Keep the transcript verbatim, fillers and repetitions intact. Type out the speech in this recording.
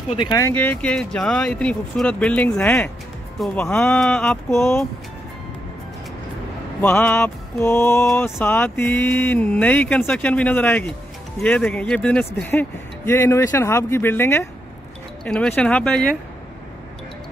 आपको दिखाएंगे कि जहाँ इतनी खूबसूरत बिल्डिंग्स हैं तो वहाँ आपको वहाँ आपको साथ ही नई कंस्ट्रक्शन भी नज़र आएगी। ये देखें, ये बिजनेस, ये इनोवेशन हब की बिल्डिंग है, इनोवेशन हब है ये।